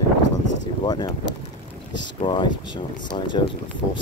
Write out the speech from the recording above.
London City right now. Subscribe, signage on the four.